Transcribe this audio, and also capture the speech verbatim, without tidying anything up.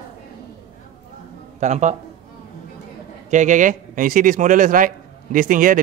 Tak nampak? Okay, okay, okay. And you see this modulus, right? This thing here, the